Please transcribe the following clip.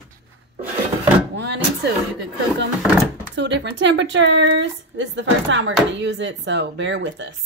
1 and 2. You can cook them 2 different temperatures. This is the first time we're going to use it, so bear with us.